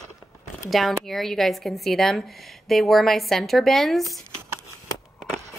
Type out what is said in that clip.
Down here, you guys can see them. They were my center bins.